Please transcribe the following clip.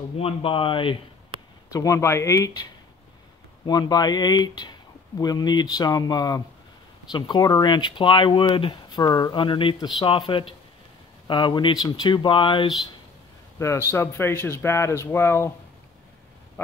1 by 8, 1 by 8. We'll need some 1/4 inch plywood for underneath the soffit. We need some 2 bys. The subfascia is bad as well.